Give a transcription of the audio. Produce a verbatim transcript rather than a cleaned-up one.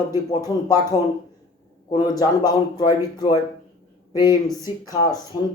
অবধি পঠন পাঠন, কোনো যানবাহন ক্রয় বিক্রয়, প্রেম, শিক্ষা, সন্তান।